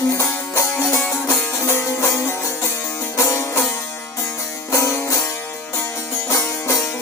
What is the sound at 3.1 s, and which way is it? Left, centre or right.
Music, left.